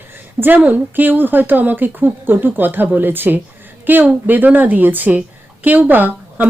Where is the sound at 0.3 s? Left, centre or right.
Right.